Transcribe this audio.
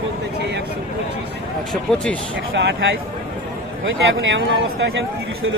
বলতেছে 125। 125। 128 হয়তো। এখন এমন অবস্থা আছে, আমি 30 হলে।